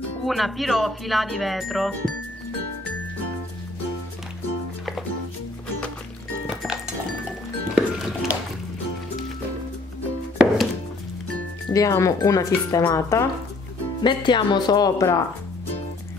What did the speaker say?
Una pirofila di vetro. Diamo una sistemata, mettiamo sopra.